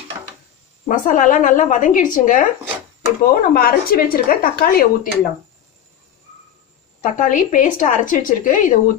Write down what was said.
மசாலாலாம் நல்லா வதங்கிடுச்சுங்க. இப்போ நம்ம அரைச்சி வச்சிருக்க தக்காளியை ஊற்றிடலாம். தக்காளி பேஸ்ட்டை அரைச்சி வச்சிருக்கு, இதை.